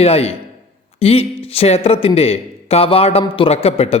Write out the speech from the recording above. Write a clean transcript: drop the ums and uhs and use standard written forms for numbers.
ഈ ക്ഷേത്രത്തിന്റെ കവാടം തുറക്കപ്പെട്ടത്.